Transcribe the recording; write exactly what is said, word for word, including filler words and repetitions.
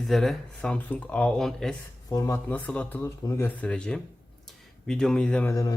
Sizlere Samsung A on S format nasıl atılır bunu göstereceğim. Videomu izlemeden önce